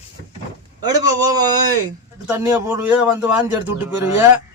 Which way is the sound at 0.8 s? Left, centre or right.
Centre.